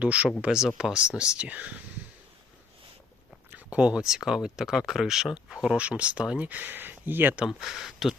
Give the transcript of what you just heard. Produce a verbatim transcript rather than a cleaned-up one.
Подушок безопасності. Кого цікавить така криша в хорошому стані. Є там тут.